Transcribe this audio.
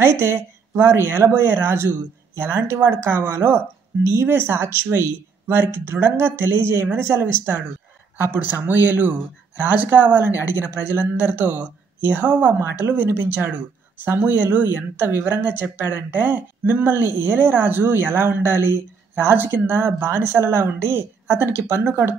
అయితే వారు ఏలబోయే రాజు ఎలాంటి వాడు కావాలో నీవే సాక్షివై వారికి దృఢంగా తెలియజేయమని సెలవిస్తాడు. అప్పుడు సమూయేలు రాజు కావాలని అడిగిన ప్రజలందరితో యెహోవా మాటలు వినిపించాడు. సమూయేలు ఎంత వివరంగా చెప్పాడంటే, మిమ్మల్ని ఏలే రాజు ఎలా ఉండాలి, రాజు కింద బానిసలలా ఉండి అతనికి పన్ను కడుతూ